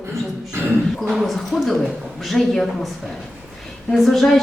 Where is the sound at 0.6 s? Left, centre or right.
Right.